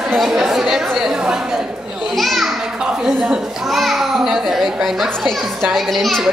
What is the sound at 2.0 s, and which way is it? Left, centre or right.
Children playing, centre.